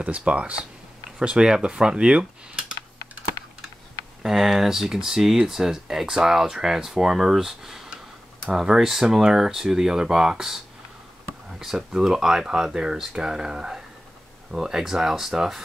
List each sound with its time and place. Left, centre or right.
0.0 s speech: right
4.2 s speech: centre
11.6 s speech: centre